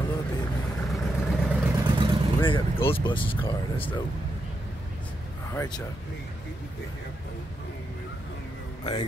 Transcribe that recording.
Little baby. Man got the Ghostbusters card. That's dope. All right, y'all. I ain't